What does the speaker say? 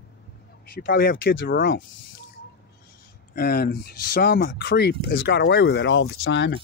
She'd probably have kids of her own. And some creep has got away with it all the time.